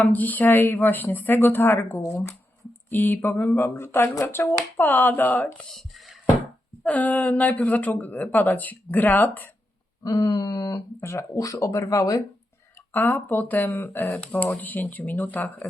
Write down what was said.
Dzisiaj właśnie z tego targu i powiem Wam, że tak zaczęło padać. Najpierw zaczął padać grad, że uszy oberwały, a potem po 10 minutach.